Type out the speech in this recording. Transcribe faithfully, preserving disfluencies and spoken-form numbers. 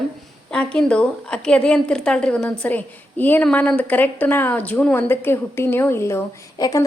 ಆಕಿಂದು ಆಕೆ ಅದೇ ಅಂತಿರ್ತಾಳೆ ರೀ ಒಂದೊಂದು ಸರಿ, ಏನಮ್ಮ ನಂದು ಕರೆಕ್ಟ್ ನಾ ಜೂನ್ ಒಂದಕ್ಕೆ ಹುಟ್ಟಿನ್ಯೋ ಇಲ್ಲೋ, ಯಾಕಂದ್ರೆ.